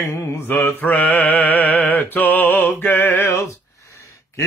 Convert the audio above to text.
The threat of gales.